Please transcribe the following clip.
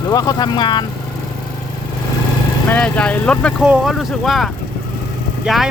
หรือว่าเขาทำงาน ไม่แน่ใจ รถแมคโครก็รู้สึกว่า ย้าย